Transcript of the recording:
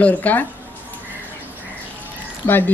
இருக்கா?